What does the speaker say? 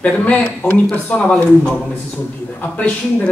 Per me ogni persona vale uno, come si suol dire, a prescindere.